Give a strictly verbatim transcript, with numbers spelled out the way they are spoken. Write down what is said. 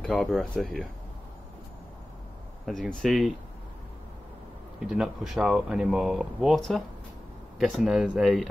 Carburettor here. As you can see, it did not push out any more water. I'm guessing there's a